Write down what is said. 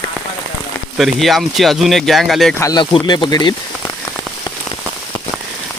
तर ही आमची अजून एक गँग आली आहे खालना कुर्ले पकडीत.